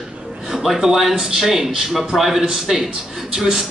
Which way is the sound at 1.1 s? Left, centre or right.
Centre.